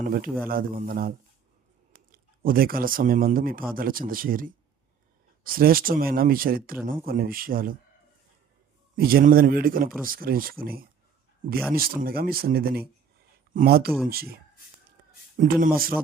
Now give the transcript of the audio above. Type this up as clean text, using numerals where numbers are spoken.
బట్టి వేలాది వందనాలు. ఉదయకాల సమయమందు మీ పాదాల చెంత చేరి శ్రేష్టమైన మీ చరిత్రను, కొన్ని విషయాలు మీ జన్మదిన వేడుకను పురస్కరించుకుని ధ్యానిస్తుండగా మీ సన్నిధిని మాతో ఉంచి వింటున్న మా శ్రోత.